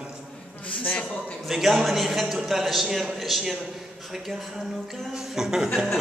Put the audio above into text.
וגם אני הכנתי אותה לשיר שיר חג החנוכה, חנוכה.